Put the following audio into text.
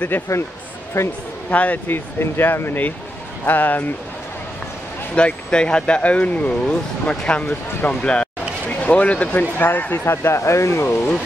The different principalities in Germany, like they had their own rules. My camera's gone blur. All of the principalities had their own rules.